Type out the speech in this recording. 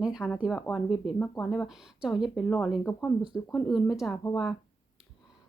ในฐานะที่ว่าออนเวเบตมาก่อนเลยว่าเจ้าอย่าไปล้อเล่นกับความรู้สึกคนอื่นแหมจ้าเพราะว่า